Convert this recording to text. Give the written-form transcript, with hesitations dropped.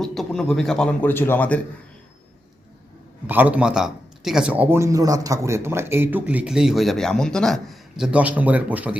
গুরুত্বপূর্ণ ভূমিকা পালন করেছিল আমাদের ভারত মাতা, ঠিক আছে, অবনীন্দ্রনাথ ঠাকুরের। তোমরা এইটুক লিখলেই হয়ে যাবে, এমন তো না যে 10 নম্বরের প্রশ্ন।